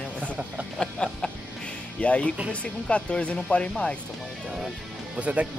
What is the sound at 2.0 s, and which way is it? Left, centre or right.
Speech, left.